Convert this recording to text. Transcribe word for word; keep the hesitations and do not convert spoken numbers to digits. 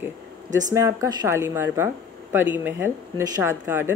जिसमें आपका शालीमार बाग, परी महल, निशात गार्डन।